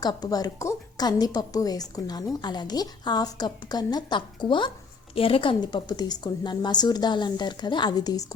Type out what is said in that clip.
Cup వరకు కందిపప్పు వేసుకున్నాను. అలాగే హాఫ్ కప్పు కన్నా తక్కువ ఎర్ర కందిపప్పు తీసుకుంటున్నాను. మసూర్ దాల్ అంటారు కదా, అది.